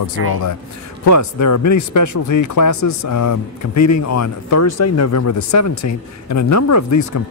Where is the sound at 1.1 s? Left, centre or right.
Left.